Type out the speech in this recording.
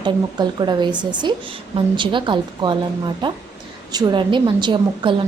Mutton ముక్కలు కూడా వేసేసి మంచిగా కలుపుకోవాలన్నమాట. చూడండి, మంచిగా ముక్కలు.